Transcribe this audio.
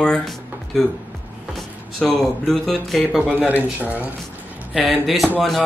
2. So, Bluetooth capable na rin siya. And this one